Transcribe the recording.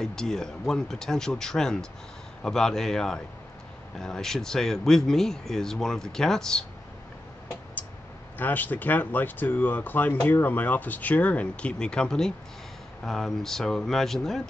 Idea, one potential trend about AI. And I should say that with me is one of the cats. Ash the cat likes to climb here on my office chair and keep me company. So imagine that.